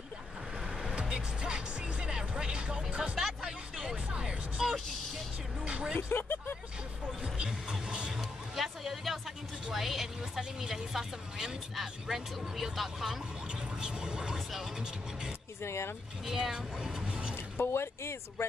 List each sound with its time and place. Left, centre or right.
0.9 s music: right
3.2 s music: centre
4.6 s music: centre
5.9 s a sound: left
8.2 s music: centre
9.7 s a sound: centre
10.6 s speech: centre
13.7 s speech: right
15.6 s speech: left
16.3 s speech: centre
16.5 s speech: right
17.6 s a sound: left